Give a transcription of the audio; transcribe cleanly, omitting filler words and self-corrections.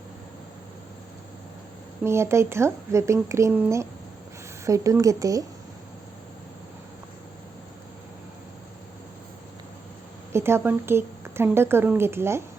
मी आता इथं व्हिपिंग क्रीमने फेटून घेते. इथं आपण केक थंड करून घेतला आहे.